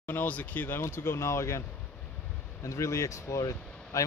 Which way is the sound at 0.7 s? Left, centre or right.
Left.